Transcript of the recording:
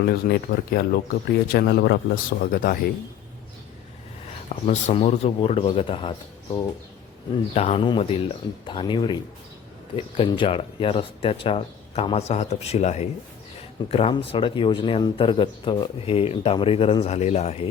News network या लोकप्रिय चॅनलवर आपलं स्वागत आहे. आपण समोर जो बोर्ड बघत आहात तो डहाणूमधील धानिवरी ते कंजाड या रस्त्याच्या कामाचा हा तपशील आहे. ग्राम सडक योजनेअंतर्गत हे डांबरीकरण झालेलं आहे.